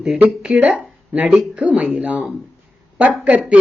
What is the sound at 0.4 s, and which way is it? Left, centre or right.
Speech, right.